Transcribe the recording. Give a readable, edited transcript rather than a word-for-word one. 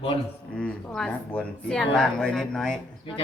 บน เพราะว่า นักบนติดล่างไว้นิดหน่อย